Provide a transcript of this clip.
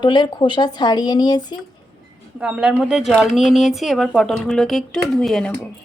পটলের খোসা ছাড়িয়ে নিয়েছি, গামলার মধ্যে জল নিয়ে নিয়েছি। এবার পটলগুলোকে একটু ধুয়ে নেব।